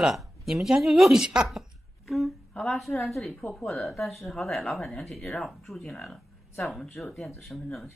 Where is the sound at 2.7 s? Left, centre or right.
Centre.